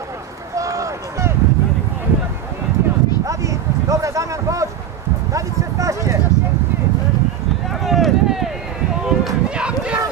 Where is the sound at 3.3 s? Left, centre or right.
Right.